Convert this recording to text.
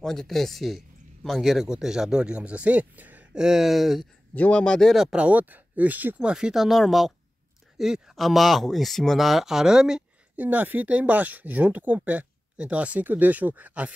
Onde tem esse mangueira gotejador, digamos assim, de uma madeira para outra, eu estico uma fita normal e amarro em cima na arame e na fita embaixo, junto com o pé. Então assim que eu deixo a